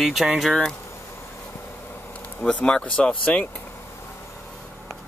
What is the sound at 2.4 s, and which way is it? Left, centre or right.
Speech, centre.